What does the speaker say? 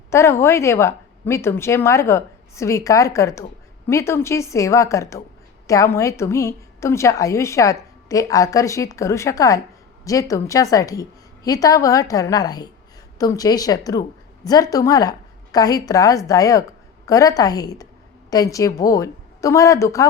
तर होय देवा, मी तुमचे मार्ग स्वीकार करतो, मी तुमची सेवा करतो. त्यामुळे तुम्ही तुमच्या आयुष्यात ते आकर्षित करू शकाल जे तुमच्यासाठी हितावह ठरणार आहे. तुमचे शत्रू जर तुम्हाला काही त्रासदायक करत आहेत, त्यांचे बोल तुम्हाला दुखावत.